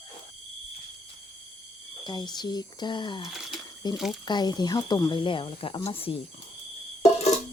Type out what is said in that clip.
ไก่ฉีกจ้า เป็นอกไก่ที่เฮาต้มไว้แล้ว แล้วก็เอามาฉีก